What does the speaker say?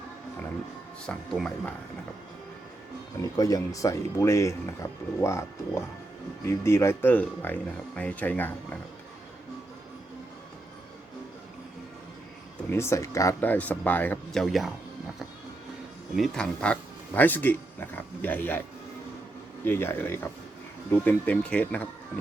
อันนั้นสั่งตัวใหม่มานะครับ อันนี้ก็ยังใส่ Blu-ray นะครับ หรือว่าตัว DVD Writer ไว้นะครับให้ใช้งานนะครับ ตัวนี้ใส่การ์ดได้สบายครับยาวๆนะครับ ตัวนี้ถังพักไบสกินะครับ ใหญ่ๆ ใหญ่ๆเลยครับ ดูเต็มเต็มเคสนะครับ